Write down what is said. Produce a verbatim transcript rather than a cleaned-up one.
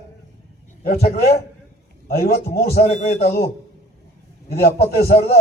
ಎಷ್ಟು ಎಕರೆ? ಐವತ್ಮೂರು ಸಾವಿರ ಎಕರೆ ಐತೆ ಅದು. ಇದು ಎಪ್ಪತ್ತೈದು ಸಾವಿರದ.